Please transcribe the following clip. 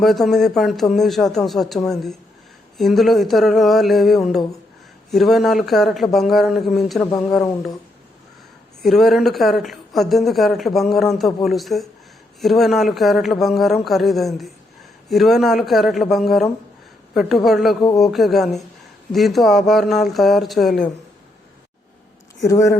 99.9% స్వచ్ఛమైంది. ఇందులో ఇతర లోహాలేవీ ఉండవు. 24 క్యారెట్ల బంగారానికి మించిన బంగారం ఉండవు. 22 క్యారెట్లు, 18 క్యారెట్ల బంగారంతో పోలిస్తే 24 క్యారెట్ల బంగారం ఖరీదైంది. 24 క్యారెట్ల బంగారం పెట్టుబడులకు ఓకే గానీ దీంతో ఆభరణాలు తయారు చేయలేం. 22.